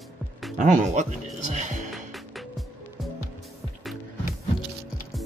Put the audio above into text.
I don't know what it is.